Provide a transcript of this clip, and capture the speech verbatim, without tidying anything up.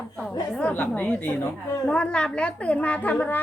ต่อเด้อ หลับดีดีเนาะ นอนหลับแล้วตื่นมาทำอะไร